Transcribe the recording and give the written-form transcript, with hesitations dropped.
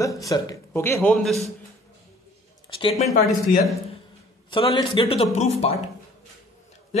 The circuit. Okay, hope this statement part is clear. So now let's get to the proof part.